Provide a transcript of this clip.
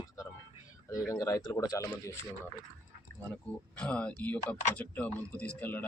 నమస్కారం. అదేవిధంగా రైతులు కూడా చాలామంది వచ్చి ఉన్నారు. మనకు ఈ యొక్క ప్రాజెక్ట్ ముందుకు తీసుకెళ్ళడానికి.